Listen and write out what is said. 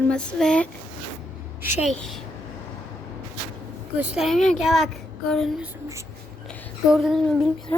Ve şey gösteremiyorum ki, bak gördünüz mü? Gördünüz mü bilmiyorum.